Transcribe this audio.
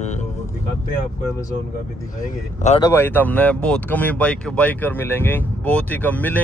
तो दिखाते हैं आपको, अमेज़न का भी दिखाएंगे। अरे भाई तो हमने बहुत कम ही बाइकर मिलेंगे, बहुत ही कम मिलेंगे।